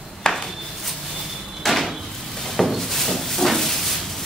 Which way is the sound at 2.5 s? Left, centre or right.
Centre.